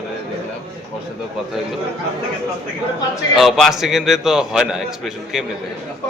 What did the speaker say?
দেখলাম, ওর সাথেও কথা হইলো। ও, 5 সেকেন্ডে তো হয় না, এক্সপ্রেশন কেমনে দেখে।